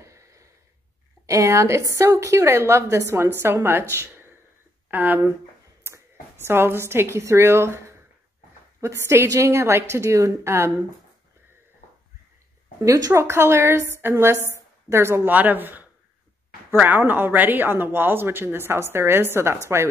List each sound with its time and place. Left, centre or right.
0.0 s a sound: right
1.2 s a woman's voice: right
4.9 s speech: right
5.9 s speech: right
8.8 s a woman's voice: right
12.8 s speech: right
13.1 s a woman's voice: right
15.3 s speech: right